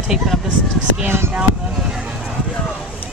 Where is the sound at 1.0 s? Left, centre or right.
Right.